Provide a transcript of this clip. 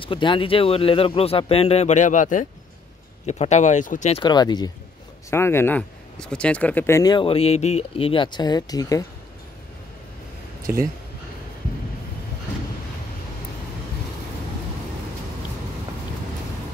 इसको ध्यान दीजिए, वो लेदर ग्लोव्स आप पहन रहे हैं, बढ़िया बात है। ये फटा हुआ है, इसको चेंज करवा दीजिए, समझ गए ना। इसको चेंज करके पहनिए। और ये भी अच्छा है, ठीक है। चलिए।